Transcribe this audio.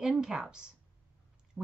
End caps.